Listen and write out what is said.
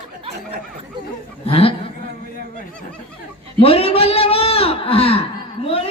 हा? मोळी बोलले वो। हा। मोळी।